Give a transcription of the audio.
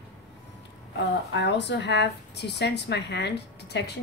I also have to sense my hand detection.